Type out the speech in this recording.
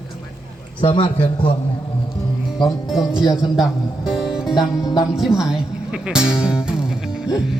สามารถเขินควง กองเชียร์คนดัง ดังดังชิบหาย